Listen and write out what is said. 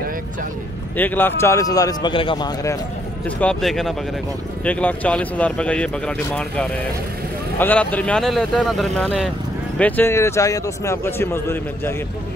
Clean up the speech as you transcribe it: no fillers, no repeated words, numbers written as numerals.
1,40,000 इस बकरे का मांग रहे हैं। जिसको आप देखें ना बकरे को, 1,40,000 रुपये का ये बकरा डिमांड कर रहे हैं। अगर आप दरमियाने लेते हैं ना, दरमियाने बेचने के लिए चाहिए तो उसमें आपको अच्छी मजदूरी मिल जाएगी।